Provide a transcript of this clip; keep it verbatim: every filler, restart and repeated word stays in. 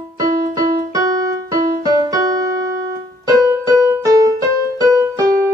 (no speech)